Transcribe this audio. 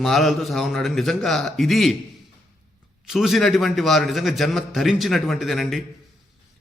మాలలతో సహా ఉన్నాడు. నిజంగా ఇది చూసినటువంటి వారు నిజంగా జన్మ తరించినటువంటిదేనండి.